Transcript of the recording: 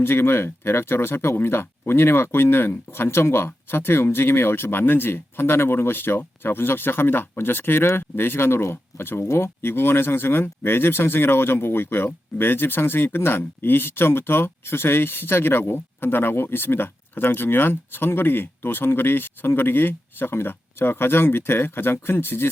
움직임을 대략적으로 살펴봅니다. 본인이 갖고 있는 관점과 차트의 움직임이 얼추 맞는지 판단해 보는 것이죠. 자, 분석 시작합니다. 먼저 스케일을 4시간으로 맞춰보고 이 구간의 상승은 매집 상승이라고 좀 보고 있고요. 매집 상승이 끝난 이 시점부터 추세의 시작이라고 판단하고 있습니다. 가장 중요한 선그리기, 또 선그리기 시작합니다. 자, 가장 밑에 가장 큰 지지